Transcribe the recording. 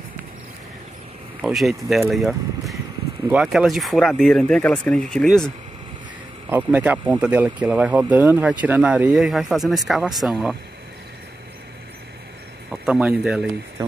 Olha o jeito dela aí, ó. Igual aquelas de furadeira, não tem aquelas que a gente utiliza? Olha como é que é a ponta dela aqui. Ela vai rodando, vai tirando a areia e vai fazendo a escavação, ó. Olha o tamanho dela aí. Então,